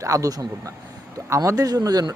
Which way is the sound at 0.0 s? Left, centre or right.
Right.